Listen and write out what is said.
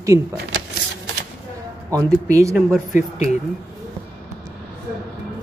15 पर, on the page number 15।